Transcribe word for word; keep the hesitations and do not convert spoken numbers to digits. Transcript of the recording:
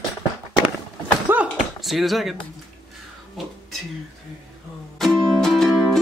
See you in a second. One, two, three, four.